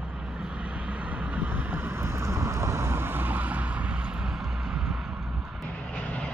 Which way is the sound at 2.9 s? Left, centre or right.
Right.